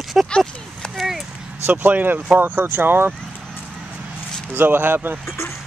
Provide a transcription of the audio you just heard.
So playing at the park hurt your arm? Is that what happened?